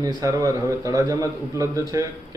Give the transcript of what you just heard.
સારવાર હવે તળાજામાં જ ઉપલબ્ધ છે.